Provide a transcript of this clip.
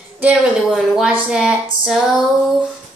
Didn't really want to watch that, so.